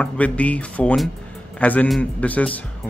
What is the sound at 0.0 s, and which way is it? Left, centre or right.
Speech, centre.